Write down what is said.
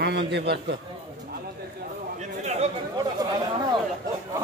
మంది ఫస్ట్.